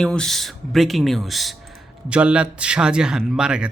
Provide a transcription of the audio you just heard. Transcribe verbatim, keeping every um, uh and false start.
News, breaking news, জল্লাদ শাহজাহান মারা গেছে।